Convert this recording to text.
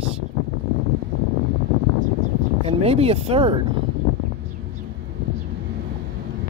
And maybe a third.